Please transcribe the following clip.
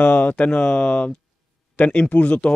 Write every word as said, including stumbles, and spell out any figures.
ten, ten impuls do toho.